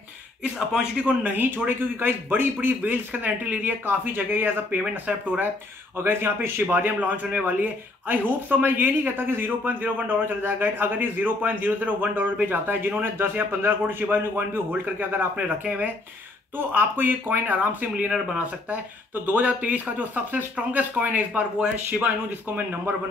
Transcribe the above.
इस अपॉर्चुनिटी को नहीं छोड़े, क्योंकि गाइस बड़ी बड़ी वेल्स के अंदर एंट्री ले रही है, काफी जगह ये as a payment accept हो रहा है। और गाइस यहाँ पे शिबारियम लॉन्च होने वाली है। I hope so, मैं ये नहीं कहता कि $0.01 चल जाएगा, अगर ये $0.001 पे जाता है, जिन्होंने 10 या 15 करोड़ Shiba Inu coin भी होल्ड करके अगर आपने रखे हुए हैं तो आपको ये कॉइन आराम से मिलियनर बना सकता है। तो 2023 का जो सबसे स्ट्रॉन्गेस्ट कॉइन है इस बार वो है शिबा इनु, जिसको मैं नंबर 1।